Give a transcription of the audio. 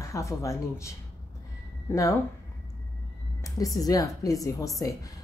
Half of an inch. Now this is where I've placed the horsehair.